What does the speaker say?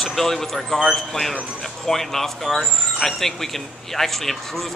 Ability with our guards playing at point and off guard, I think we can actually improve.